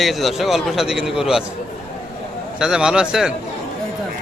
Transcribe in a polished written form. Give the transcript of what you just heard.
ঠিক আছে দর্শক, অল্প সাথে কিন্তু গরু আছে। চাচা ভালো আছেন?